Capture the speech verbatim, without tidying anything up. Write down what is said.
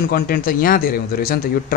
Content त यहाँ धेरै हुँदो रहेछ नि त। यो।